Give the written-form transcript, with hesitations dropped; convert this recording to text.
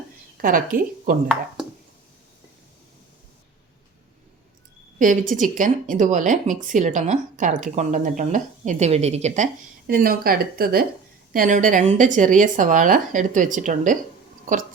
കറക്കി കൊണ്ടുവരാം. വേവിച്ച ചിക്കൻ ഇതുപോലെ മിക്സിയിലിട്ടൊന്ന് കറക്കി കൊണ്ടുവന്നിട്ടുണ്ട്. ഇത് ഇവിടെ ഇരിക്കട്ടെ. ഇനി നമുക്ക് അടുത്തത് ഞാനിവിടെ 2 ചെറിയ സവാള എടുത്തു വെച്ചിട്ടുണ്ട്. കുറച്ച്.